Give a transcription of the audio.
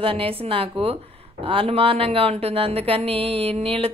అనేసి నాకు అనుమానంగా ఉంటుంది. అందుకని ఈ నీళ్ళు.